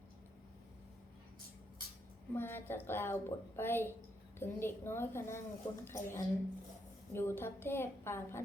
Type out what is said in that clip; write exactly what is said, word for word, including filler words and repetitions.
มาจะกล่าวบทไป ถึงเด็กน้อยคะนังคนขยัน อยู่ทับแทบปากพ